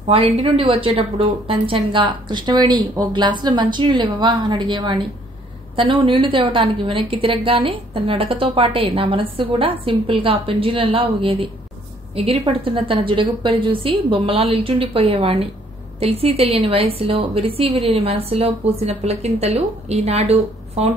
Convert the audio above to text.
వాడింటి నుండి వచ్చేటప్పుడు టంచన్గా, కృష్ణవేణి ఓ గ్లాసులో మంచినీళ్ళు ఇవ్వవా అని అడిగేవాణ్ణి. తను నీళ్లు తేవటానికి వెనక్కి తిరగగానే తన నడకతో పాటే నా మనస్సు కూడా సింపుల్గా పెంజిలంలా ఊగేది. ఎగిరిపడుతున్న తన జుడగుప్పలు చూసి బొమ్మలా నిల్చుండిపోయేవాణ్ణి. తెలిసి తెలియని వయసులో విరిసి విరియని మనసులో పూసిన పులకింతలు ఈనాడు.